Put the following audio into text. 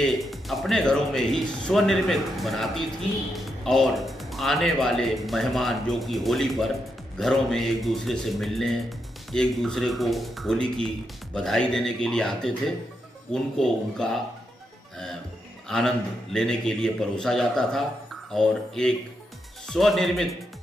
अपने घरों में ही स्वनिर्मित बनाती थी और आने वाले मेहमान जो कि होली पर घरों में एक दूसरे से मिलने, एक दूसरे को होली की बधाई देने के लिए आते थे, उनको उनका आनंद लेने के लिए परोसा जाता था और एक स्वनिर्मित।